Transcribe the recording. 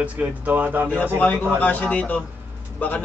Let's go. Dumadami Hindi na po kami kumakasya dito. Baka.